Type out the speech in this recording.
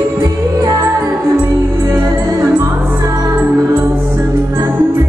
The alchemy, the moss and the blossom that.